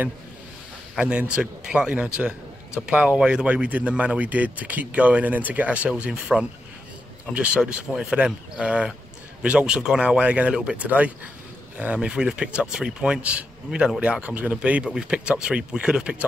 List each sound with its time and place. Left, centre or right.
0.9 s speech: right
13.7 s speech: centre
14.2 s speech: right